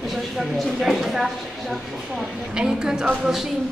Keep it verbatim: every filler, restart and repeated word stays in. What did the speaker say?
Dus als je dat ziet, deze vaas is exact gevormd. En je kunt ook wel zien.